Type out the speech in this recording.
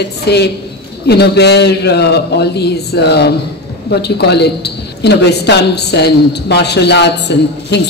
Let's say, where all these, what you call it, where stunts and martial arts and things.